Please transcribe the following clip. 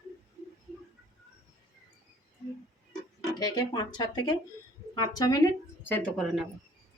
ঢেকে 5-6 থেকে 5-6 মিনিট সেদ্ধ করে নেব।